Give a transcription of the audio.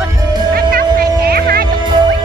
Mái tóc này trẻ 20 tuổi.